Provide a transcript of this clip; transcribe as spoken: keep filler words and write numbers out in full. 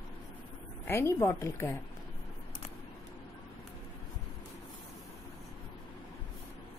Any bottle cap.